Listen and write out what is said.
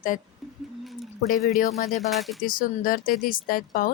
पुढे व्हिडिओमध्ये बघा किती सुंदर ते दिसत आहेत पाहून.